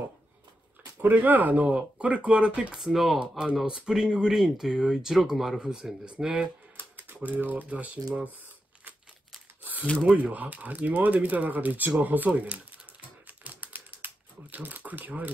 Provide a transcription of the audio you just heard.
これが、これクアラテックスの、スプリンググリーンという160風船ですね。これを出します。すごいよ。今まで見た中で一番細いね。ちゃんと空気入る。